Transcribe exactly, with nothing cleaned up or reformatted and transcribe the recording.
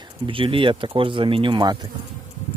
Бджолі я також заміню мати.